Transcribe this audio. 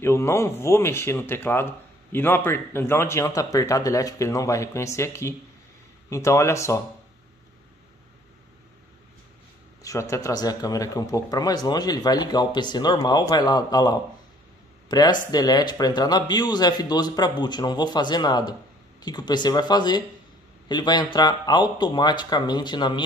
Eu não vou mexer no teclado e não adianta apertar delete porque ele não vai reconhecer aqui. Então olha só. Deixa eu até trazer a câmera aqui um pouco para mais longe. Ele vai ligar o PC normal, vai lá, olha lá, ó. Press delete para entrar na BIOS, F12 para boot. Não vou fazer nada. O que que o PC vai fazer? Ele vai entrar automaticamente na minha